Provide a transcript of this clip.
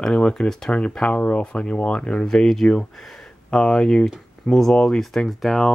Anyone can just turn your power off when you want or invade you. You move all these things down.